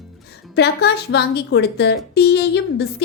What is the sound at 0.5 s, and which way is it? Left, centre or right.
A woman's voice, left.